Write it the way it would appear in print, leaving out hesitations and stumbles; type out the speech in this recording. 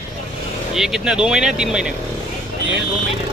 ये कितने, 2 महीने, 3 महीने? 1.5-2 महीने।